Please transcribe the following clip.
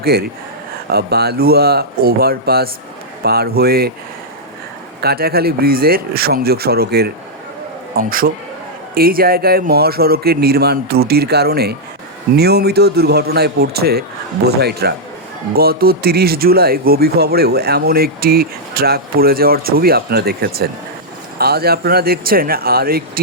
Balua overpass পার হয়ে কাটাখালী ব্রিজের সংযোগ সড়কের অংশ। এই জায়গায় মহাসড়কের নির্মাণ ত্রুটির কারণে নিয়মিত দুর্ঘটনায় পড়ছে বোঝাই ট্রাক। গত 30 জুলাই গবি খবরেও এমন একটি ট্রাক পড়ে যাওয়ার ছবি আপনারা দেখেছেন। আজ আপনারা দেখছেন আরেকটি।